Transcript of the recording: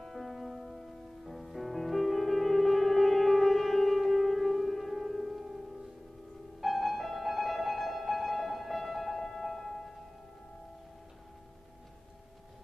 (no speech)